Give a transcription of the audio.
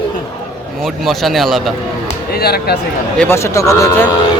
মোট মশানে আলাদা। এই যে আরেকটা আছে এখানে। এ বাসাটা কত হয়েছে?